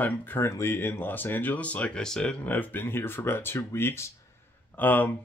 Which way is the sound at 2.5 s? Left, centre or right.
Left.